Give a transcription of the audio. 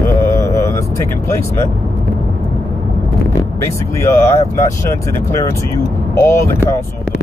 That's taking place, man. Basically, I have not shunned to declare unto you all the counsel of the